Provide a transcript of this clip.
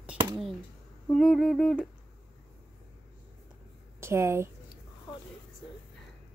K. What is it?